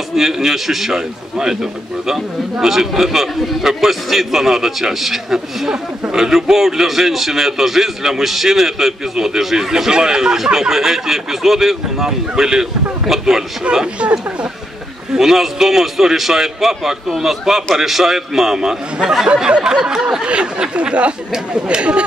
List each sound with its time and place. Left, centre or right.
0.1 s a man's voice: centre
15.1 s a man's voice: centre; by 22.0 s right